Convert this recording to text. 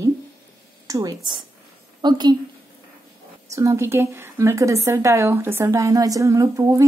2x. Okay, so നോക്കിക്കേ, നമ്മൾക്ക് result ആയോ? റിസൾട്ട് ആയെന്ന് വെച്ചാൽ നമ്മൾ പ്രൂവ്.